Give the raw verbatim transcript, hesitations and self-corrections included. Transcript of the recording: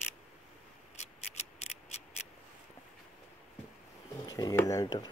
अच्छा, ये लाइटर।